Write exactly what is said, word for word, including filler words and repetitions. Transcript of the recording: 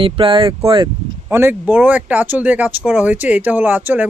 প্রায় কয়েক অনেক বড় একটা আঁচল দিয়ে কাজ করা হয়েছে। এটা হলো আঁচল।